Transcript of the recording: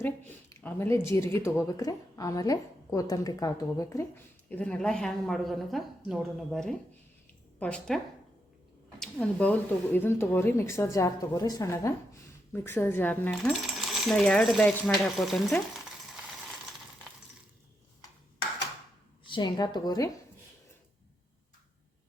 ಆಮೇಲೆ ಜೀರಿಗೆ ತೊಗೋಬೇಕ್ರಿ, ಆಮೇಲೆ ಕೊತ್ತಂಬರಿ ಕಾಳು ತೊಗೋಬೇಕ್ರಿ. ಇದನ್ನೆಲ್ಲ ಹ್ಯಾಂಗೆ ಮಾಡೋದು ಅನ್ನೋದು ನೋಡೋಣ ಬರ್ರಿ. ಫಸ್ಟ್ ಒಂದು ಬೌಲ್ ಇದನ್ನು ತೊಗೋರಿ, ಮಿಕ್ಸರ್ ಜಾರ್ ತೊಗೋರಿ ಸಣ್ಣದ. ಮಿಕ್ಸರ್ ಜಾರ್ನ್ಯಾಗ ನಾ ಎರಡು ಬ್ಯಾಚ್ ಮಾಡಿ ಹಾಕೋತೇನೆ ರೀ. ಶೇಂಗಾ ತೊಗೋರಿ.